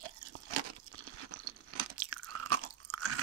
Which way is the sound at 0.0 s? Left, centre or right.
Right.